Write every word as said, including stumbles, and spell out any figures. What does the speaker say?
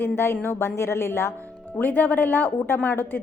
ಇನ್ನೂ ಬಂದಿರಲಿಲ್ಲ. ಉಳಿದವರೆಲ್ಲ ಊಟ ಮಾಡುತ್ತಿದ್ದರು.